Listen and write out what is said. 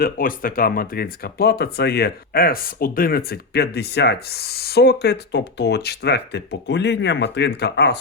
Ось така материнська плата, це є S1150 Socket, тобто четверте покоління, материнка.